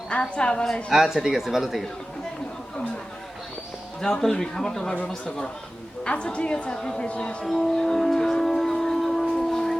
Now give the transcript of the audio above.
আচ্ছা, আবার আইসো। আচ্ছা ঠিক আছে, ভালো থেকো। যাও তাহলে, খাবার টাবার ব্যবস্থা করো। আচ্ছা ঠিক আছে, আপনি ফ্রেশ হয়ে আসেন। ঠিক আছে।